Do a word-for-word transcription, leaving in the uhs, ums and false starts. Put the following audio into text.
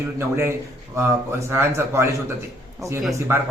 नवले अ, सरांचं कॉलेज होतं ते. Okay. C बार.